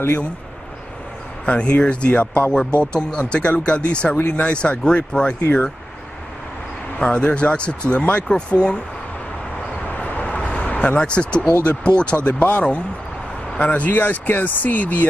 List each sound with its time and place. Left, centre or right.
1.4 s speech: left
2.8 s speech: centre
7.0 s speech: left
9.9 s vehicle: left
11.0 s speech: left
13.9 s speech: left